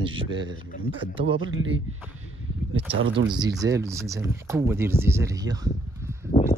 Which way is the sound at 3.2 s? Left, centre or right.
Centre.